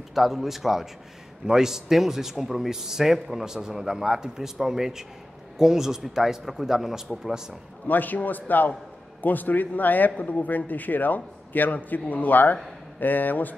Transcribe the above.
Deputado Luiz Cláudio. Nós temos esse compromisso sempre com a nossa Zona da Mata e principalmente com os hospitais para cuidar da nossa população. Nós tínhamos um hospital construído na época do governo Teixeirão, que era o antigo Noar, um